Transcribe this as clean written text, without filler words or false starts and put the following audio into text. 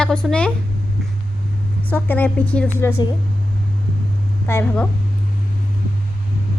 কৈছোনে, চব কেনেকৈ পিঠিত উঠি লৈছেগৈ তাই ভাগৰ।